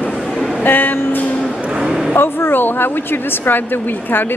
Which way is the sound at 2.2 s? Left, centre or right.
Left.